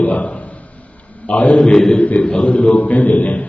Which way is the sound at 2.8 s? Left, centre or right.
Left.